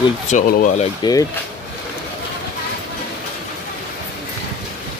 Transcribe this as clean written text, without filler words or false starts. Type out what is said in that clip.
चौल वाला गेट।